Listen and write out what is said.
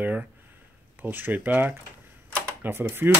There. Pull straight back. Now for the fuse